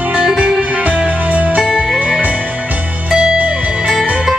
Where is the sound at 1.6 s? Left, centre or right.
Centre.